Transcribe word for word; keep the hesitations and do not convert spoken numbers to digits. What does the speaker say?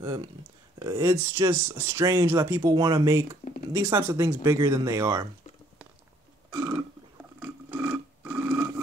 Um, it's just strange that people want to make these types of things bigger than they are.